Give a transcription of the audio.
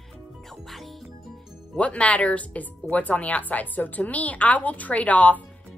Nobody. What matters is what's on the outside. So to me, I will trade off.